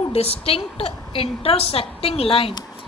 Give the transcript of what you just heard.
Distinct intersecting line.